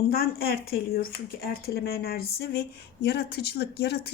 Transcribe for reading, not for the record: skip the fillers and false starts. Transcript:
Ondan erteliyor çünkü erteleme enerjisi ve yaratıcılık.